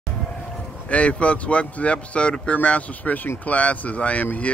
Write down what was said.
Hey folks, welcome to the episode of PierMaster's Fishing Classes. I am here